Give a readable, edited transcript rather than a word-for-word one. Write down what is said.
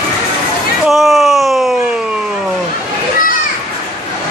Oh!